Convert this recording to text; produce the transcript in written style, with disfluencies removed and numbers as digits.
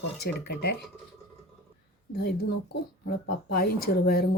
കുറച്ചെടുക്കട്ടെ. ഇത് നോക്കൂ, നമ്മളെ പപ്പായും ചെറുപയറും.